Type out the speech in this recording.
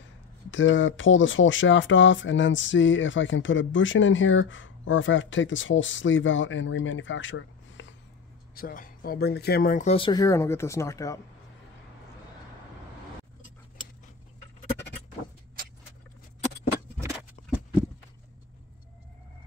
to pull this whole shaft off and then see if I can put a bushing in here or if I have to take this whole sleeve out and remanufacture it. So I'll bring the camera in closer here and we'll get this knocked out.